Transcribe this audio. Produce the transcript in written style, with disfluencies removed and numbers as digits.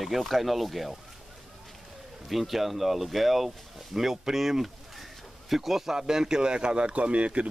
Cheguei, eu caí no aluguel. 20 anos no aluguel, meu primo ficou sabendo que ele é casado com a minha aqui do